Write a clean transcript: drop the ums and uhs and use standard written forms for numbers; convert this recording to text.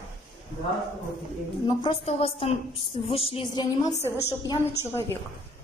Да, Ну просто у вас там вышли из реанимации, вышел пьяный человек.